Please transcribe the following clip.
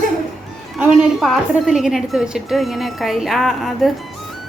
അവനൊരു പാത്രത്തിൽ ഇങ്ങനെ എടുത്ത് വെച്ചിട്ട് ഇങ്ങനെ കയ്യിൽ അത്.